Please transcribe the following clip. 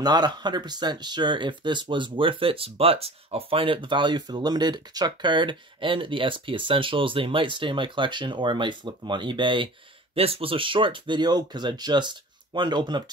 Not 100% sure if this was worth it, but I'll find out the value for the limited Tkachuk card and the SP Essentials. They might stay in my collection or I might flip them on eBay. This was a short video because I just wanted to open up